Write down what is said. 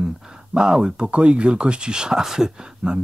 Mały pokoik wielkości szafy na